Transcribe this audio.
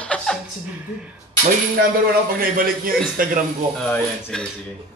Sakit sa dibdib. Magiging number one ako pag naibalik niyo yung Instagram ko. Ah, yan. Sige, sige.